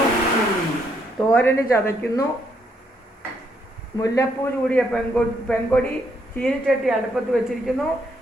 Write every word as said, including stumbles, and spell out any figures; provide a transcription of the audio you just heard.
തോരന് ചതയ്ക്കുന്നു. മുല്ലപ്പൂ ചൂടിയ പെൺകൊ പെൺകൊടി ചീനിച്ചട്ടി അടുപ്പത്ത് വെച്ചിരിക്കുന്നു.